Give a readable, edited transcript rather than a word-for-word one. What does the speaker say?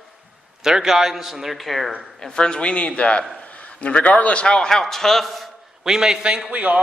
their guidance, and their care. And friends, we need that. And regardless how tough we may think we are,